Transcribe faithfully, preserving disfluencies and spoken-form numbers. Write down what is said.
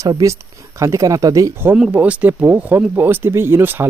Service kanti kana tadi home ba stepo home ba step ino.